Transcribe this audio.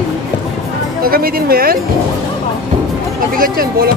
Gagamitin mo yan? Mabigat yan, bola.